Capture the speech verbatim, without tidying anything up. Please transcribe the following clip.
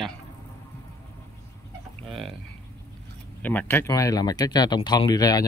Cái mặt cắt này là mặt cắt trong thân đi ra nha.